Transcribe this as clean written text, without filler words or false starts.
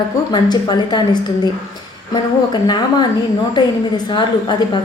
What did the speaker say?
మంచి ఫలితాన్ని ఇస్తుంది. మనము ఒక నామాన్ని 108 సార్లు అది.